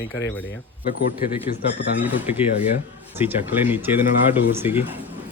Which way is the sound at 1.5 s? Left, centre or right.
Left.